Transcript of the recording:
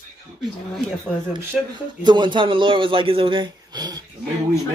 I can't for some sugar cookies. The one time the Lord was like, it's okay. Maybe we.